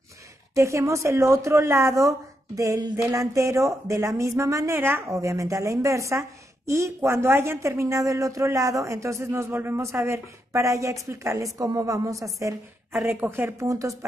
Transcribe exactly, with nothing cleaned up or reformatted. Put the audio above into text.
Tejemos el otro lado del delantero de la misma manera, obviamente a la inversa, y cuando hayan terminado el otro lado, entonces nos volvemos a ver para ya explicarles cómo vamos a hacer, a recoger puntos para